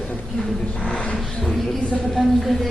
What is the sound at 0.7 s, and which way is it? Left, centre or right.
Vehicle, left.